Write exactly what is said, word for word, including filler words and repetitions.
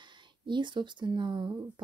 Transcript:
И, собственно,